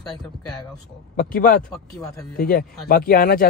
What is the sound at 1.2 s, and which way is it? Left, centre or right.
Speech, left.